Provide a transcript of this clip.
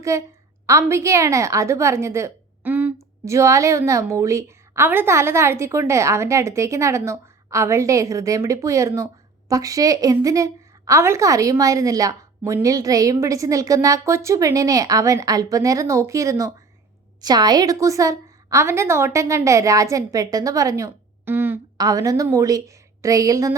അംബികയാണ് അത് പറഞ്ഞത്. ജ്വാലയൊന്ന് മൂളി. അവൾ തല താഴ്ത്തിക്കൊണ്ട് അവന്റെ അടുത്തേക്ക് നടന്നു. അവളുടെ ഹൃദയമിടിപ്പ് ഉയർന്നു. പക്ഷേ എന്തിന്? അവൾക്ക് അറിയുമായിരുന്നില്ല. മുന്നിൽ ട്രേയും പിടിച്ചു നിൽക്കുന്ന കൊച്ചു പെണ്ണിനെ അവൻ അല്പനേരം നോക്കിയിരുന്നു. ചായ എടുക്കൂ സാർ. അവന്റെ നോട്ടം കണ്ട് രാജൻ പെട്ടെന്ന് പറഞ്ഞു. അവനൊന്ന് മൂളി. ട്രേയിൽ നിന്ന്.